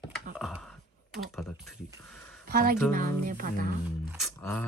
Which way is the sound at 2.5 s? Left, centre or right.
Right.